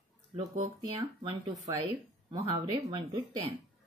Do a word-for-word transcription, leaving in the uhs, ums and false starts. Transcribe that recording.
लोकोक्तियाँ one two five, मुहावरे one two ten.